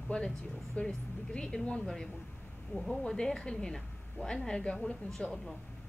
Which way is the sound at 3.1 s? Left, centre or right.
Centre.